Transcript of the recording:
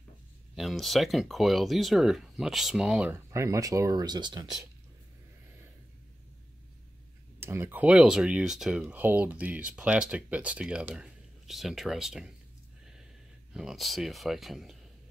And the second coil, these are much smaller, probably much lower resistance. And the coils are used to hold these plastic bits together, which is interesting. And let's see if I can.